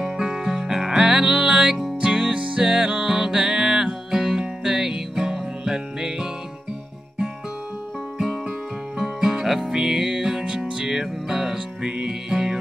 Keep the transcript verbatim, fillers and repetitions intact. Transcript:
I'd like to settle down, but they won't let me. A fugitive must be.